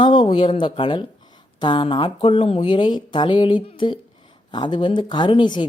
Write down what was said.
உயர்ந்த கழல் தான் ஆட்கொள்ளும் உயிரை தலையளித்து அது கருணை செய்து.